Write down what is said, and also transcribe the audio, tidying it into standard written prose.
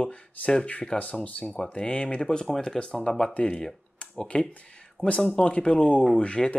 Certificação 5ATM, depois eu comento a questão da bateria, ok? Começando então aqui pelo GT.